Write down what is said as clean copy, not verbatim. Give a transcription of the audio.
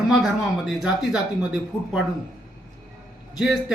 धर्माधर्मामध्ये, जाती जातीमध्ये फूट पाडून जे.